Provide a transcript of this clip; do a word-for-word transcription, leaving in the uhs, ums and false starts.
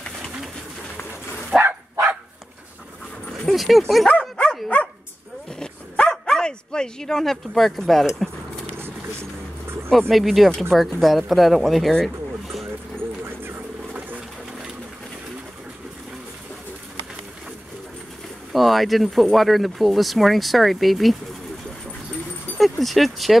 What are you up to? Blaze, Blaze, you don't have to bark about it. Well, maybe you do have to bark about it, but I don't want to hear it. Oh, I didn't put water in the pool this morning. Sorry, baby. Just Chip.